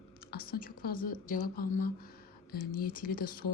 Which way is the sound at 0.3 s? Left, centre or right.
Left.